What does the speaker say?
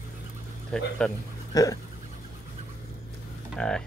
Thiệt tình.